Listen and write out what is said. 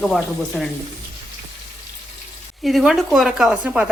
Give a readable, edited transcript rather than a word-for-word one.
Water పోసానండి. ఇదిగోండి కూరకు కావాల్సిన.